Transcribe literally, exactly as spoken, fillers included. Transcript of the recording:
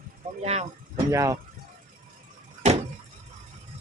ผมยาว ผมยาว